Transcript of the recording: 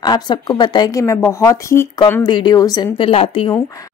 आप सबको पता है कि मैं बहुत ही कम वीडियोस इन पे लाती हूँ।